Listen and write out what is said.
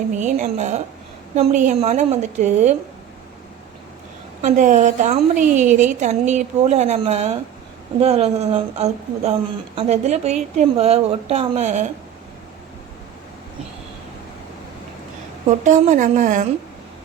நம்முடைய மனம் வந்துட்டு அந்த தாமரை இலை தண்ணீர் போல் நம்ம வந்து அந்த இதில் போயிட்டு நம்ம ஒட்டாமல் நம்ம.